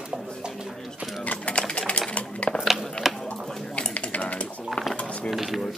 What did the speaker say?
Alright. This hand is yours.